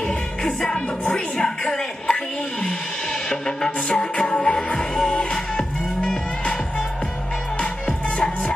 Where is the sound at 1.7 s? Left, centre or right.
Left.